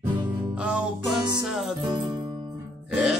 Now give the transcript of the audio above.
ao passado. É.